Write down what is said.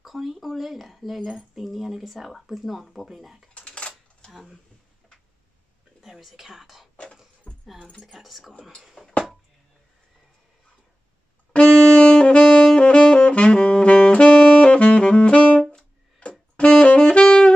Connie or Lola? Lola being the Yanagisawa with non-wobbly neck. There is a cat. The cat is gone.